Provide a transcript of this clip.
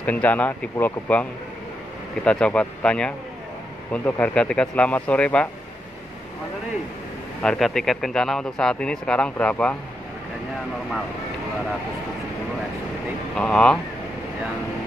Kencana di Pulo Gebang. Kita coba tanya untuk harga tiket. Selamat sore, Pak. Selamat sore. Harga tiket Kencana untuk saat ini sekarang berapa? Harganya normal 270 eksekutif. Yang